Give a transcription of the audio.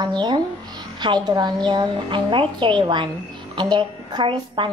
Hydronium, and mercury 1, and their corresponding